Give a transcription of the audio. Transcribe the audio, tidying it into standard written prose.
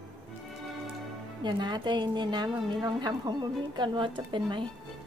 เดี๋ยวนะใจเย็นๆนะมามีลองทำของมามีก่อนว่าจะเป็นไหม